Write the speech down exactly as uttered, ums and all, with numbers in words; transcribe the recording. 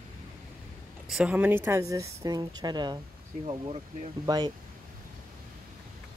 So how many times does this thing try to See how water clear? bite?